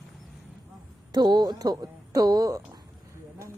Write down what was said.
ถู ถู ถู